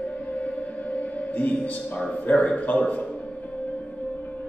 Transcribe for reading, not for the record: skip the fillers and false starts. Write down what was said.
These are very colorful.